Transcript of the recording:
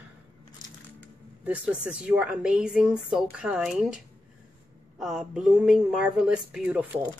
This one says, you are amazing, so kind, blooming, marvelous, beautiful.